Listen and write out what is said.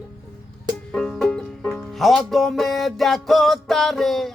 হাওয়া দমে দেখো তারে।